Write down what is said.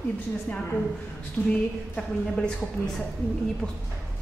Jim přines nějakou studii, tak oni nebyli schopni se jí.